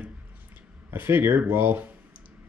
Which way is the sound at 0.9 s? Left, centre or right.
Right.